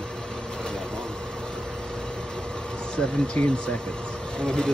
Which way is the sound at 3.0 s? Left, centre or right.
Left.